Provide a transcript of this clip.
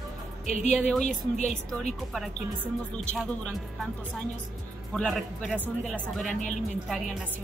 El día de hoy es un día histórico para quienes hemos luchado durante tantos años por la recuperación de la soberanía alimentaria nacional.